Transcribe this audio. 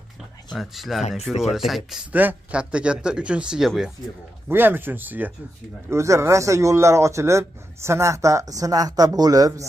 Mana tishlarini ham ko'rib olasiz. Sakkizta katta katta, uchinchisiga bu ham. Bu ham uchinchisiga. O'zi rosa yo'llari ochilib, sinoqda bo'lib.